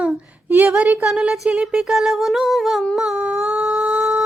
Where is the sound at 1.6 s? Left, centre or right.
Centre.